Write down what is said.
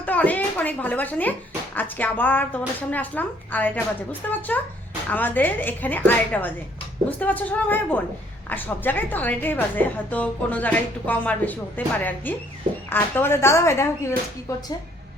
তো অনেক অনেক ভালোবাসা নিয়ে আজকে আবার তোমাদের সামনে আসলাম। 2:30 বাজে, বুঝতে পারছো? আমাদের এখানে 2:30 বাজে, বুঝতে পারছো সোনা ভাই বোন? আর সব জায়গায় তো 2:30টাই বাজে, হয়তো কোনো জায়গায় একটু কম আর বেশি হতে পারে আর কি। আর তোমাদের দাদা ভাই দেখো কি করছে।